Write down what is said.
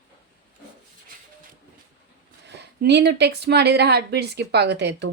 ನೀನು ಟೆಕ್ಸ್ಟ್ ಮಾಡಿದರೆ heart beat skip ಆಗುತ್ತೆ.